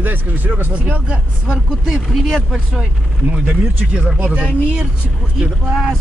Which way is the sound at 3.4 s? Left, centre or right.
Right.